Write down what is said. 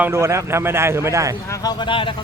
องดูนะครับถ้าไม่ได้คือไม่ได้ ทางเข้าก็ได้นะ